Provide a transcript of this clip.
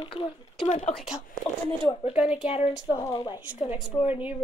Come on, come on. Okay, Cal, open the door. We're gonna get her into the hallway. She's gonna explore a new room.